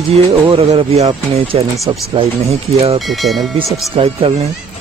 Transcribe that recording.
और अगर अभी आपने चैनल सब्सक्राइब नहीं किया तो चैनल भी सब्सक्राइब कर लें।